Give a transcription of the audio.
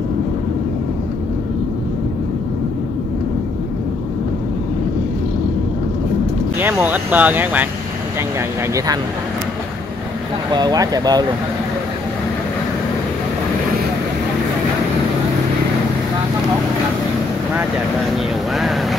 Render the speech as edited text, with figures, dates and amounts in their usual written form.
Ghé mua ít bơ nha các bạn, căn gần gần Vị Thanh. Bơ quá trời bơ luôn. Quá trời bơ nhiều quá.